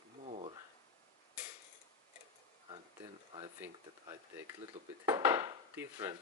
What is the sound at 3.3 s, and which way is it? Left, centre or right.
Speech, centre.